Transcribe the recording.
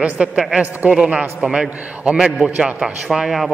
Keresztette, ezt koronázta meg a megbocsátás fájával.